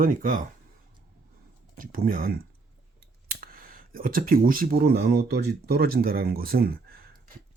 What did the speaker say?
그러니까 보면 어차피 55로 나누어 떨어진다라는 것은